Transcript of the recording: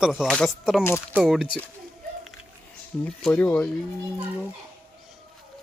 സഹസ്ത്രം മൊത്തം ഓടിച്ച് ഈ പരുവ. അയ്യോ.